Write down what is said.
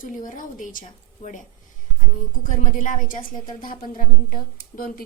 चुलीवर राहू द्यायच्या वड्या. आणि कुकरमध्ये लावायच्या असल्या तर 10-15 मिनटं 2-3.